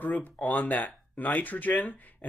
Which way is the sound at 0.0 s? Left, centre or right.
Left.